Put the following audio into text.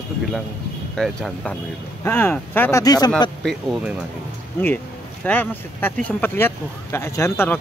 Itu bilang kayak jantan gitu. Saya tadi sempat PO memang gitu. Nggih. Saya masih tadi sempat lihat, kayak jantan.